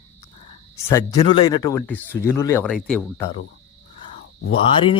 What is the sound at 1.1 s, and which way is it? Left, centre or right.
Speech, centre.